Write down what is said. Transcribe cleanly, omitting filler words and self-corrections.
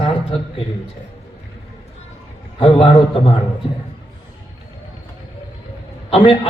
સાર્થક કર્યું છે. હવે વારો તમારો છે. અમે.